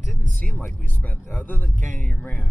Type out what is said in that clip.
It didn't seem like we spent, other than Canyon Ranch.